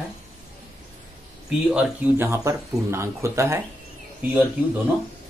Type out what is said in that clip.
P और Q जहां पर पूर्णांक होता है, P और Q दोनों।